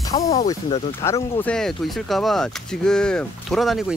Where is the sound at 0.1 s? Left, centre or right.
Left.